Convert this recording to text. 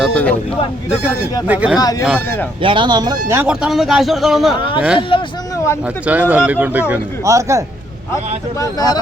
എടാ, നമ്മള് ഞാൻ കൊടുത്താണെന്ന്, കാശ് കൊടുത്തോളന്ന്. അച്ചായ തള്ളിക്കൊണ്ടിരിക്കാണ്. ആർക്ക്?